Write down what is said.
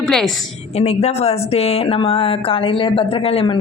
Place. இன்றைக்கி தான் first day. நம்ம காலையில் பத்திரகாளி அம்மன்.